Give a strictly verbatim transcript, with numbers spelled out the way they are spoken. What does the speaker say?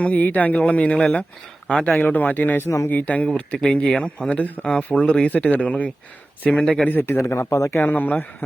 നമുക്ക് ഈ ടാങ്കിലുള്ള മീനുകളെല്ലാം ആ ടാങ്കിലോട്ട് മാറ്റിയതിന് ശേഷം നമുക്ക് ഈ ടാങ്ക് വൃത്തി ക്ലീൻ ചെയ്യണം. എന്നിട്ട് ഫുള്ള് റീസെറ്റ് ചെയ്തെടുക്കണം, സിമെൻറ്റൊക്കെ അടി സെറ്റ് ചെയ്തെടുക്കണം. അപ്പോൾ അതൊക്കെയാണ് നമ്മുടെ.